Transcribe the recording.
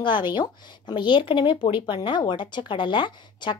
தேங்காவையும் நம்ம ஏற்கனவே பொடி பண்ண உடச்ச கடலை,